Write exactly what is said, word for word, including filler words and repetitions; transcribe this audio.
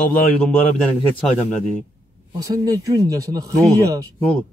Qablara yudum, bunlara bir dənə qəşəng çay dəmlədim. A sən nə gündəsən, xiyar. Nə olub?